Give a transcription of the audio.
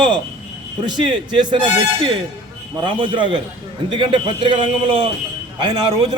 కృషి చేసిన వ్యక్తి మా రామోజీరావు గారు. ఎందుకంటే పత్రికా రంగంలో ఆయన ఆ రోజున.